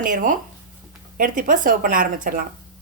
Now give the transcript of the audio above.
பண்ணிடுவோம். எடுத்து இப்போ சர்வ் பண்ண ஆரம்பிச்சிடலாம்.